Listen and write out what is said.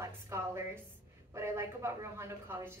Like scholars. What I like about Rio Hondo College.